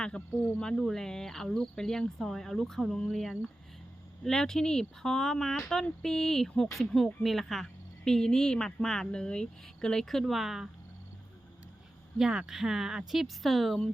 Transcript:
กับปู่มาดูแล เอาลูกไปเลี้ยงซอย เอาลูกเข้าโรงเรียน แล้วทีนี้พอมาต้นปี 66 นี่แหละค่ะ ปีนี้หมาดๆ เลย ก็เลยคิดว่า อยากหาอาชีพเสริม